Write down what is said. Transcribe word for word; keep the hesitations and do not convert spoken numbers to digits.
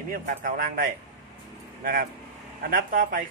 มีโอกาสเข้าล่างได้ นะครับ อันดับต่อไป